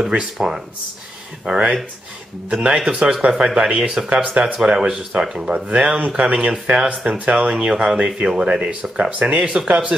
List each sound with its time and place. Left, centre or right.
0.0 s speech: centre
4.1 s speech: right
4.6 s speech: right
5.5 s speech: right